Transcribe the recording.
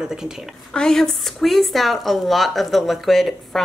Of the container. I have squeezed out a lot of the liquid from